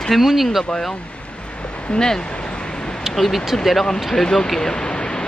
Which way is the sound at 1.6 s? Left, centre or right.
Left.